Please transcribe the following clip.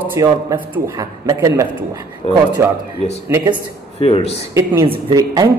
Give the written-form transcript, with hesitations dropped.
Courtyard مفتوحة، مكان مفتوح. Courtyard. Yes. Next. Fierce. It means very angry.